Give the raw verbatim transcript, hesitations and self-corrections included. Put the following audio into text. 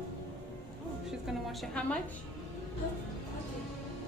Oh, she's gonna wash it. How much?